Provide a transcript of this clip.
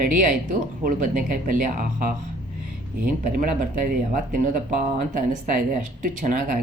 Ready ಆಯಿತು ಹೋಳು ಬದನೆಕಾಯಿ ಪಲ್ಯ. ಆಹಾ, ಏನು ಪರಿಮಳ ಬರ್ತಾಯಿದೆ, ಯಾವಾಗ ತಿನ್ನೋದಪ್ಪ ಅಂತ ಅನ್ನಿಸ್ತಾ ಇದೆ, ಅಷ್ಟು ಚೆನ್ನಾಗಿ.